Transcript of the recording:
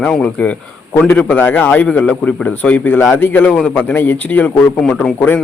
உங்களுக்கு கொண்டிருப்பதாக ஆய்வுகளில் குறிப்பிடுது. ஸோ இப்போ இதில் அதிக அளவு வந்து பார்த்தீங்கன்னா HDL கொழுப்பு மற்றும் குறைந்த